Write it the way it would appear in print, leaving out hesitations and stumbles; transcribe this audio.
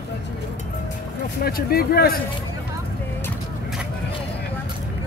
Go, Fletcher, be aggressive.